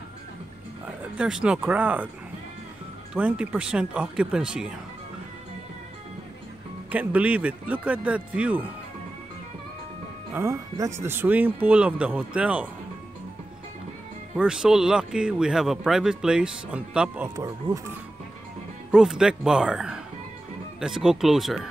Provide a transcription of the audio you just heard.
There's no crowd. 20% occupancy. Can't believe it. Look at that view. Huh? That's the swimming pool of the hotel. We're so lucky we have a private place on top of our roof. Roof deck bar. Let's go closer.